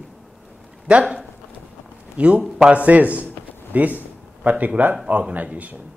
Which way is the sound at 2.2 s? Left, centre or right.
Right.